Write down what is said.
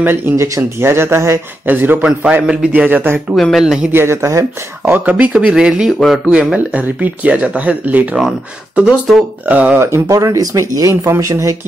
ml injection दिया जाता है या 0.5 ml भी दिया जाता है, 2 ml नहीं दिया जाता है और कभी कभी rarely 2 ml repeat किया जाता है लेटर ऑन। तो दोस्तों इंपॉर्टेंट इसमें ये इंफॉर्मेशन है कि